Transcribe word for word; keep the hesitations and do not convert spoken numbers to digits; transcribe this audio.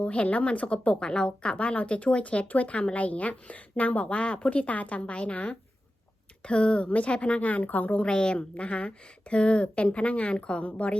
เห็นแล้วมันสกปรกอ่ะเรากะว่าเราจะช่วยเช็ดช่วยทำอะไรอย่างเงี้ย นางบอกว่าพุทธิตาจำไว้นะ เธอไม่ใช่พนักงานของโรงแรมนะคะ เธอเป็นพนักงานของบริ